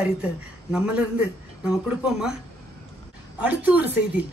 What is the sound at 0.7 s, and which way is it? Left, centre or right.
Speech, centre.